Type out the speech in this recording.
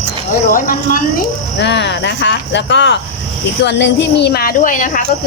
ร้อยๆมันๆนี่ นะคะ แล้วก็อีกส่วนหนึ่งที่มีมาด้วยนะคะก็คือ